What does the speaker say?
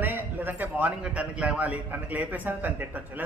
లేదంటే మార్నింగ్ 10కి లేవాలి, 10కి లేపేసాను తను తిట్టొచ్చు.